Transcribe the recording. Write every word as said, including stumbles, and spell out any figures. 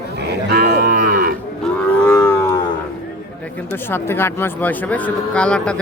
এটা কিন্তু সাত থেকে আট মাস বয়স হবে, শুধু কালারটা।